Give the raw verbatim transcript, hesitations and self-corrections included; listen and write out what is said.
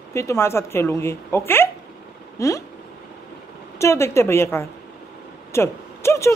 फिर तुम्हारे साथ खेलूंगी। ओके? हम्म, चलो देखते हैं भैया कहाँ है। चल चल चल।